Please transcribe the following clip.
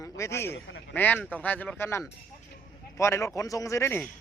เวที แม่น ต้องถ่ายใส่รถคันนั้น เพราะในรถขนส่งซื่อเด้นี่